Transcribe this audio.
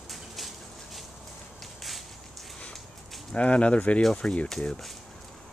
Another video for YouTube.